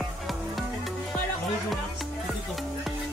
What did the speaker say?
Dito.